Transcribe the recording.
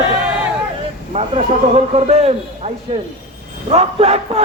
মাদ্রাসা দখল করবেন, আইসেন, রক্ত এক।